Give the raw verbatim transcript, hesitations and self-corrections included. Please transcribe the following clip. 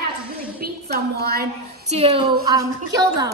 Have to really beat someone to um, kill them.